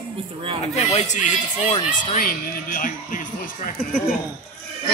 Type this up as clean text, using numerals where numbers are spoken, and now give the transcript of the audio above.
With the rowdy. I can't wait till you hit the floor and you scream, and it'll be like the biggest voice crack in the world.